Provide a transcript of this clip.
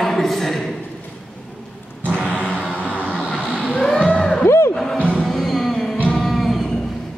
Everything. Woo!